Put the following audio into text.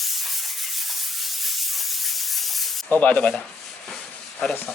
맞아, 맞아. 잘했어.